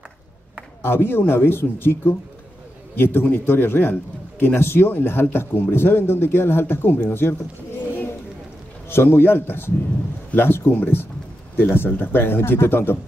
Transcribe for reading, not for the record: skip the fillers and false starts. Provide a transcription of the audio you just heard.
Había una vez un chico, y esto es una historia real, que nació en las altas cumbres. ¿Saben dónde quedan las altas cumbres, no es cierto? Sí. Son muy altas las cumbres de las altas. Bueno, es un chiste tonto.